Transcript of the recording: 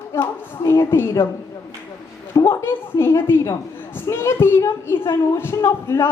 Of Snehatheeram. What is Snehatheeram? Snehatheeram is an ocean of love.